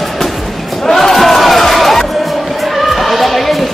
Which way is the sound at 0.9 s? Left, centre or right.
Centre.